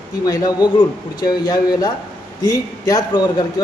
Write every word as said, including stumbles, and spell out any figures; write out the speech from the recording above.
ती महिला वगळून पुढच्या या वेळेला ती त्याच प्रवर्गात किंवा.